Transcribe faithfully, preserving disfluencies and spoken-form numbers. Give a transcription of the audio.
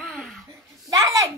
That.